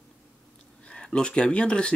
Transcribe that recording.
Los que habían recibido